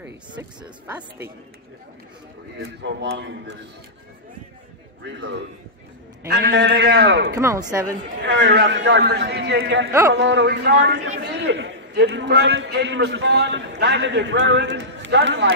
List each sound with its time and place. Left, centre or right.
0.3 s speech: centre
2.6 s a man's voice: right
5.0 s a man's voice: right
7.3 s speech: centre
8.3 s a man's voice: right